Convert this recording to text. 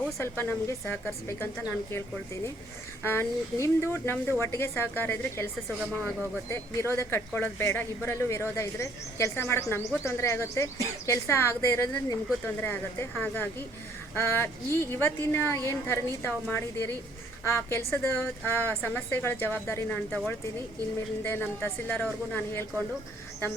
ಸ್ವಲ್ಪ ನಮಗೆ ಸಹಕರಿಸ್ಬೇಕಂತ ನಾನು ಕೇಳ್ಕೊಳ್ತೀನಿ. ನಿಮ್ಮದು ನಮ್ಮದು ಒಟ್ಟಿಗೆ ಸಹಕಾರ ಇದ್ದರೆ ಕೆಲಸ ಸುಗಮವಾಗಿ ಹೋಗುತ್ತೆ. ವಿರೋಧ ಕಟ್ಕೊಳ್ಳೋದು ಬೇಡ. ಇಬ್ಬರಲ್ಲೂ ವಿರೋಧ ಇದ್ದರೆ ಕೆಲಸ ಮಾಡೋಕ್ಕೆ ನಮಗೂ ತೊಂದರೆ ಆಗುತ್ತೆ, ಕೆಲಸ ಆಗದೆ ಇರೋದ್ರಿಂದ ನಿಮಗೂ ತೊಂದರೆ ಆಗುತ್ತೆ. ಹಾಗಾಗಿ ಈ ಇವತ್ತಿನ ಏನು ಧರಣಿ ತಾವು ಮಾಡಿದ್ದೀರಿ, ಆ ಕೆಲಸದ ಆ ಸಮಸ್ಯೆಗಳ ಜವಾಬ್ದಾರಿ ನಾನು ತಗೊಳ್ತೀನಿ. ಇನ್ಮೇಲಿಂದ ನಮ್ಮ ತಹಸೀಲ್ದಾರ್ ಅವ್ರಿಗೂ ನಾನು ಹೇಳ್ಕೊಂಡು ತಮ್ಮ.